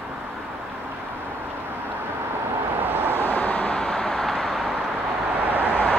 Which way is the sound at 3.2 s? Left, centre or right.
Left.